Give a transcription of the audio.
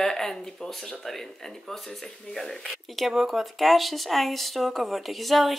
En die poster zat daarin. En die poster is echt mega leuk. Ik heb ook wat kaarsjes aangestoken voor de gezelligheid.